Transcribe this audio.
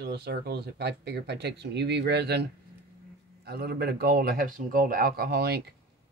Little circles. If I figure if I take some UV resin, a little bit of gold, I have some gold alcohol ink.